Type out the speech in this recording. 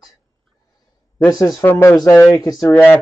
This is from Mosaic. It's the React.